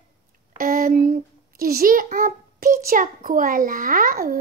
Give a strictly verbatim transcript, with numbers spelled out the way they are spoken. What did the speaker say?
Euh, j'ai un Pitcha Koala.